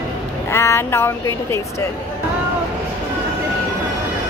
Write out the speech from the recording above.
And now I'm going to taste it.